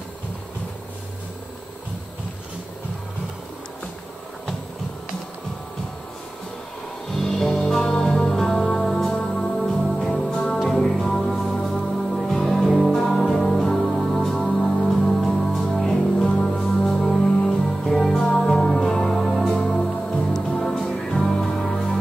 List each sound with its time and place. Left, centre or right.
7.2 s music: centre
16.3 s music: centre